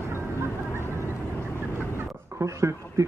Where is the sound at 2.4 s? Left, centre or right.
Right.